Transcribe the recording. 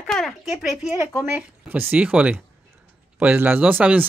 Cara, ¿qué prefiere comer? Pues híjole, pues las dos saben.